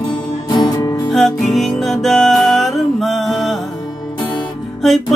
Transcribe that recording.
Aking nadarama ay.